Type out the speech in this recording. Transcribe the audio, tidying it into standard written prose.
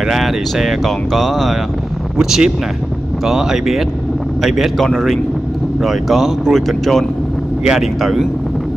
Ngoài ra thì xe còn có quick shift nè, có ABS, ABS cornering, rồi có cruise control, ga điện tử.